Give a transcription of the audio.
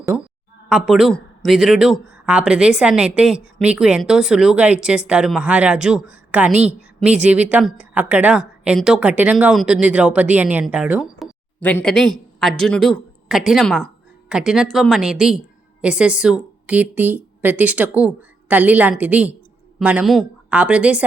అప్పుడు విదురుడు, ఆ ప్రదేశాన్నైతే మీకు ఎంతో సులువుగా ఇచ్చేస్తారు మహారాజు, కానీ మీ జీవితం అక్కడ ఎంతో కఠినంగా ఉంటుంది ద్రౌపది అని అంటాడు. వెంటనే అర్జునుడు, కఠినమా? కఠినత్వం అనేది యశస్సు, కీర్తి, ప్రతిష్టకు తల్లి లాంటిది. మనము ఆ ప్రదేశాన్ని.